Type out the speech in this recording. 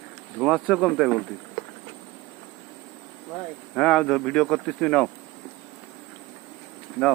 ঘুমাচ্ছ কম তাই বলতি। হ্যাঁ, ভিডিও করতিস তুই, নাও নাও।